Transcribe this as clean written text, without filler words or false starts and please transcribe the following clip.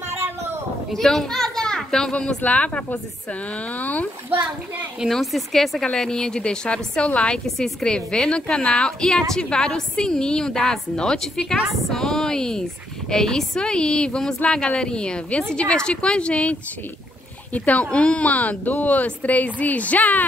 Amarelo. Então vamos lá para a posição. Vamos, gente. E não se esqueça, galerinha, de deixar o seu like, se inscrever no canal e ativar o sininho das notificações. É isso aí. Vamos lá, galerinha. Venha se divertir com a gente. Então, 1, 2, 3 e já!